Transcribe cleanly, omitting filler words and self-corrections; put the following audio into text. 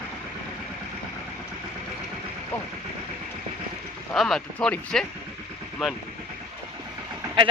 ઓહ, આમાં તો થોડીક છે માંડવી.